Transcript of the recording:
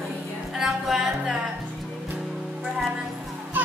And I'm glad that we're having.